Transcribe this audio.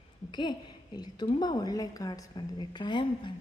Okay, ಇಲ್ಲಿ ತುಂಬ ಒಳ್ಳೆ ಕಾರ್ಡ್ಸ್ ಬಂದಿದೆ. ಟ್ರಯಂಪ್ ಅಂತ.